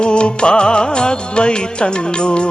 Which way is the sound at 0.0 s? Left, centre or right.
Left.